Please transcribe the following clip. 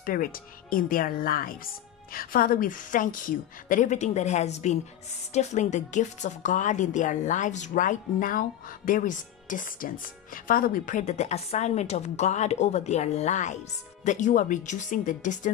Spirit in their lives. Father, we thank you that everything that has been stifling the gifts of God in their lives right now, there is distance. Father, we pray that the assignment of God over their lives, that you are reducing the distance.